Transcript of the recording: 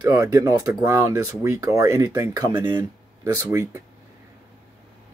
getting off the ground this week or anything coming in this week.